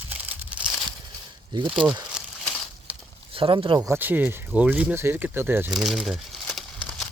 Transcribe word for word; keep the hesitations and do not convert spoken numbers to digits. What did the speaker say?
이것도 사람들하고 같이 어울리면서 이렇게 뜯어야 재밌는데.